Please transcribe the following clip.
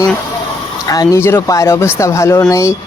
আর নিজেরও পায়ের অবস্থা ভালো নেই।